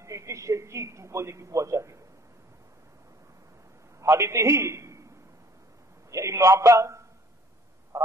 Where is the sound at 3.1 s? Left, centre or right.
Right.